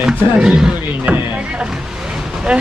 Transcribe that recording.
久しぶりね。